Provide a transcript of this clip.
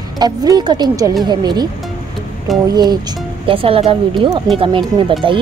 Every cutting चली है मेरी। तो ये कैसा लगा वीडियो अपने कमेंट में बताइए।